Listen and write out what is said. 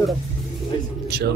चलो।